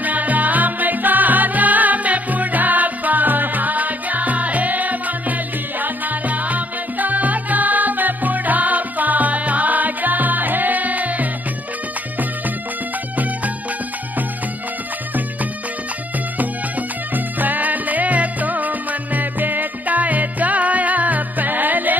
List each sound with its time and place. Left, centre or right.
0.0 s music: right
17.1 s music: right